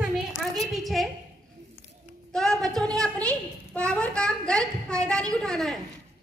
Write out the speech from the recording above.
हमें आगे पीछे, तो बच्चों ने अपनी पावर का गलत फायदा नहीं उठाना है।